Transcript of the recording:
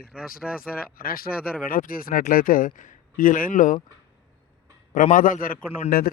రాష్ట్ర రహదారి వెడల్పు చేసినట్లయితే ఈ లైన్లో ప్రమాదాలు జరగకుండా ఉండేందుకు.